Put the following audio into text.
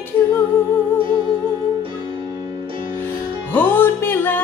Do. Hold me.